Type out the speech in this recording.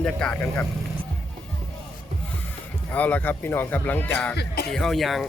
รยากาศกันครับ เอาละครับพี่น้องครับหลังจากที่เฮายาง